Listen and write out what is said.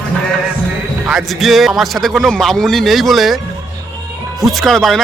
আজকে আমার সাথে কোনো মামুনি নেই বলে ফুচকার বায়না।